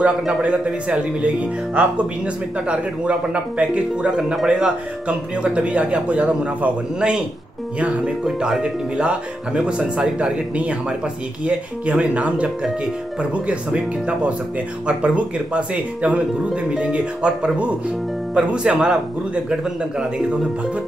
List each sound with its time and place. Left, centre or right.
0.0 s a man's voice: centre